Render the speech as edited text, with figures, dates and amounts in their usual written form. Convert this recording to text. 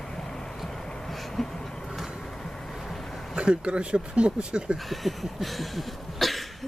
Краще промовчати.